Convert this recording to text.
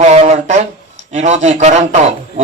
కావాలంటే ఈరోజు ఈ కరెంటు.